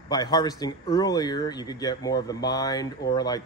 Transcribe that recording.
By harvesting earlier, you could get more of the mound or like